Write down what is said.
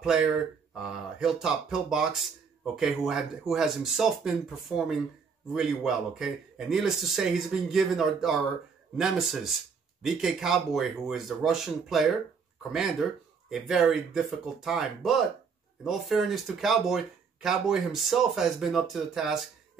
Player, Hilltop Pillbox, okay, who has himself been performing really well, okay? And needless to say, he's been given our nemesis, VK Cowboy, who is the Russian player, commander, a very difficult time. But in all fairness to Cowboy, Cowboy himself has been up to the task.